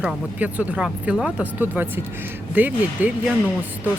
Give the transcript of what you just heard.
Грам. От 500 грам філата 129,90.